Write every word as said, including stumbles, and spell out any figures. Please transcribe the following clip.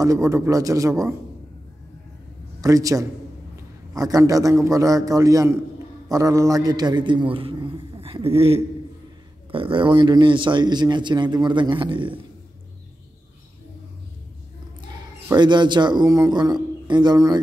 Padha belajar sapa rijal akan datang kepada kalian para lelaki dari timur. Iki kayak kayak wong Indonesia iki sing ngaji nang Timur Tengah iki. Fa idza ja'u mongko ing dalem.